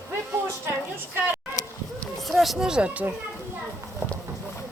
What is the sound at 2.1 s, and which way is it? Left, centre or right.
Speech, centre.